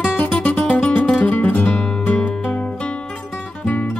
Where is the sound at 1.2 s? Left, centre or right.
Left.